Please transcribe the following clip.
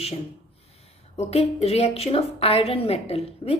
Okay, reaction of iron metal with